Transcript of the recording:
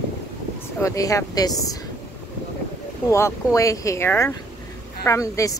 So they have this walkway here from this